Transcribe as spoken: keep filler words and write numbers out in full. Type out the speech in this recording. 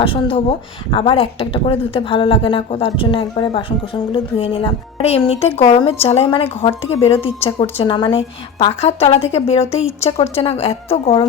বাসন ধোবো, আবার একটা একটা করে ধুতে ভালো লাগে না, তার জন্য একবারে বাসন কোসনগুলো ধুয়ে নিলাম। আর এমনিতে গরমের জ্বালায় মানে ঘর থেকে বেরোতে ইচ্ছা করছে না, মানে পাখার তলা থেকে বেরোতেই ইচ্ছা করছে না, এত গরম।